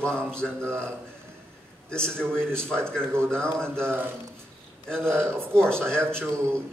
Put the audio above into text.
Bombs, and this is the way this fight's gonna go down. And of course, I have to.